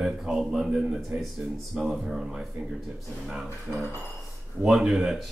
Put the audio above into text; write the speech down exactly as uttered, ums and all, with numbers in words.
Called London, the taste and smell of her on my fingertips and mouth, the wonder that she.